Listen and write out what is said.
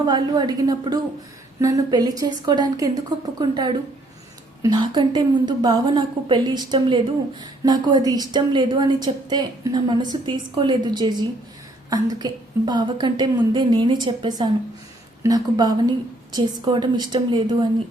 వాళ్ళు అడిగినప్పుడు నన్ను పెళ్లి చేసుకోవడానికి ఎందుకు ఒప్పుకుంటాడు? నాకంటే ముందు బావ నాకు పెళ్ళి ఇష్టం లేదు, నాకు అది ఇష్టం లేదు అని చెప్తే నా మనసు తీసుకోలేదు జేజీ. అందుకే బావ కంటే ముందే నేనే చెప్పేశాను నాకు బావని చేసుకోవడం ఇష్టం లేదు అని.